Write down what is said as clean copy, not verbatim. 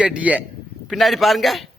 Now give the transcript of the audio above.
பின்னாடி பாருங்க.